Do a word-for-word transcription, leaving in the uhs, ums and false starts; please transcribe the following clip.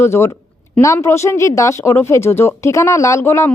জোজোর। নাম প্রসেনজিৎ দাস ওরফে জোজো, ঠিকানা লালগোলা।